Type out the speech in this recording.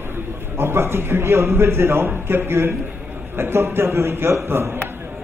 En particulier en Nouvelle-Zélande, Cap Gun, la Canterbury Cup.